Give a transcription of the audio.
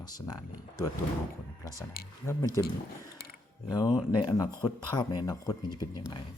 ลักษณะนี้ตัวตนของคนลักษณะนี้แล้วมันจะมี แล้วในอนาคตภาพในอนาคตมันจะเป็นยังไง